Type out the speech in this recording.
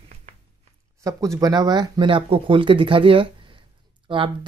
सब कुछ बना हुआ है, मैंने आपको खोल के दिखा दिया है। आप।